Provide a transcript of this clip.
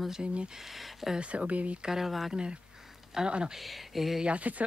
Samozřejmě se objeví Karel Wagner. Ano. Já teď se